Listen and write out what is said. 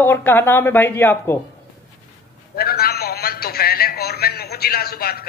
और कहा नाम है भाई जी आपको? मेरा नाम मोहम्मद तुफैल है और मैं नूह जिला से बात।